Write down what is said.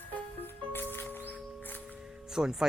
ส่วนไฟ